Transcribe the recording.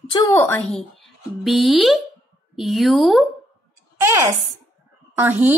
જુઓ અહીં BUS. અહીં.